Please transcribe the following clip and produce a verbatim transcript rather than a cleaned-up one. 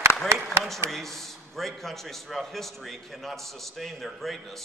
Great countries, great countries throughout history cannot sustain their greatness.